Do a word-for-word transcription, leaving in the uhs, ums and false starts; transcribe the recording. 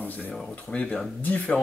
Vous allez retrouver eh bien différents